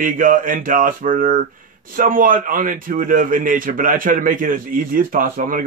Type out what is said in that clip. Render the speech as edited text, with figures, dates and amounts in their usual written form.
Amiga and DOS, where they're somewhat unintuitive in nature, but I try to make it as easy as possible. I'm going to